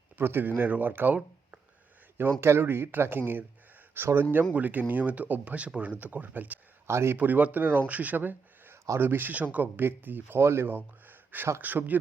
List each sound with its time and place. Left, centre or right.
0.2 s speech: right
2.4 s speech: right
6.8 s speech: right
7.2 s speech: right
7.9 s speech: right
9.3 s speech: right
10.4 s speech: right